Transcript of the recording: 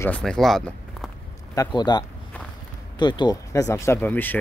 Užasno je hladno. Tako da, to je to. Ne znam šta bi vam više.